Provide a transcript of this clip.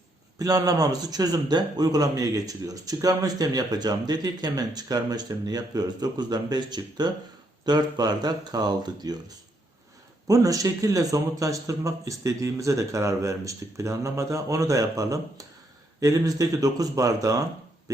Planlamamızı çözümde uygulamaya geçiriyoruz. Çıkarma işlemi yapacağım dedik. Hemen çıkarma işlemini yapıyoruz. 9'dan 5 çıktı. 4 bardak kaldı diyoruz. Bunu şekille somutlaştırmak istediğimize de karar vermiştik planlamada. Onu da yapalım. Elimizdeki 9 bardağın